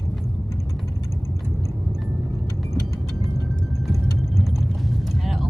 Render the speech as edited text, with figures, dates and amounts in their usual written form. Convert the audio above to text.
Ara.